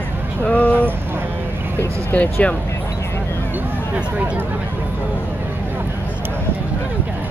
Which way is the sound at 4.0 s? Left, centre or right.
Right.